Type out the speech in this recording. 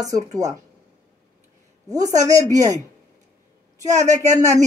Sur toi. Vous savez bien, tu es avec un ami.